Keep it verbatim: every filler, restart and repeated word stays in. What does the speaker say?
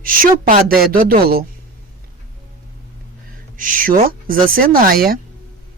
Що падає додолу? Що засинає?